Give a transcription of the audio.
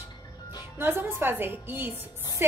Nós vamos fazer isso